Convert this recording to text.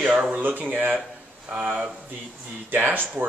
We're looking at the dashboard.